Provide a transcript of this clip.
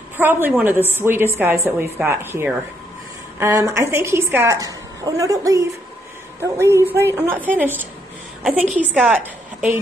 Probably one of the sweetest guys that we've got here. I think he's got, oh no, don't leave. Don't leave, wait, I'm not finished. I think he's got a